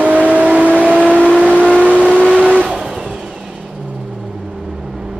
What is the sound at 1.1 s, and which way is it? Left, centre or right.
Vehicle, left.